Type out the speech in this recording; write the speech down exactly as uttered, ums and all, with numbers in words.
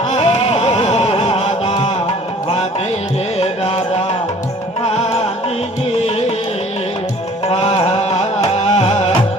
मेरे दादा हाँ जी जी।